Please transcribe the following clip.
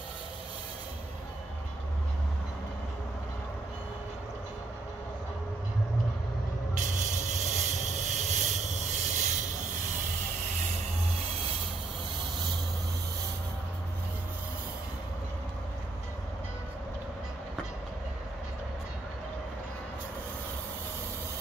(no speech)